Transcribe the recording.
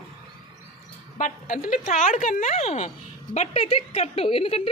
But అంటే తాడు కన్నా బట్ట అయితే కరెక్ట్, ఎందుకంటే.